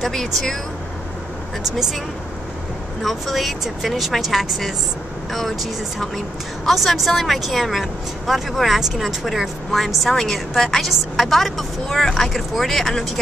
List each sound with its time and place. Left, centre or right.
0.0 s a woman's voice: centre
3.0 s a woman's voice: centre